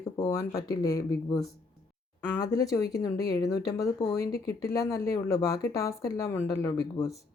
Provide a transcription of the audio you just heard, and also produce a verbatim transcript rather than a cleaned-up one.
പോകാൻ പറ്റില്ലേ big boss? Adila ചോദിക്കുന്നുണ്ട്, എഴുന്നൂറ്റമ്പത് പോയിന്റ് കിട്ടില്ല എന്നല്ലേ ഉള്ളൂ, ബാക്കി ടാസ്ക് എല്ലാം ഉണ്ടല്ലോ ബിഗ് ബോസ്.